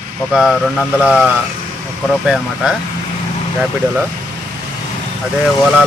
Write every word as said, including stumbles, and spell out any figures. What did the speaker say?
ఒక రెండు వందల ఒక్క రూపాయి అనమాట ర్యాపిడోలో. అదే ఓలా.